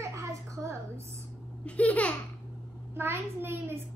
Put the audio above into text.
It has clothes. Yeah. Mine's name is